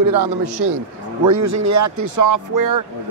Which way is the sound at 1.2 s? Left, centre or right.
Right.